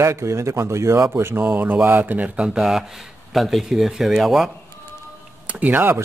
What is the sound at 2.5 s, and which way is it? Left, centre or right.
Speech, centre.